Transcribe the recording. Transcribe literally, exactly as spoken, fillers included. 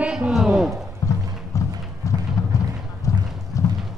Bravo.